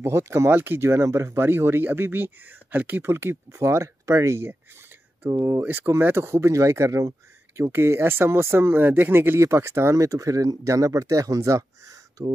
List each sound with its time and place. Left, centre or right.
0.0 s speech: right
5.6 s speech: right
7.7 s speech: right